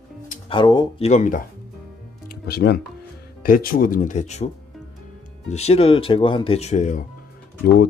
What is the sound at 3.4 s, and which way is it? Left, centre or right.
Speech, left.